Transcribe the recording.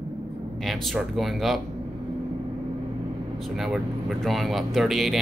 Amps start going up. So now we're drawing about 38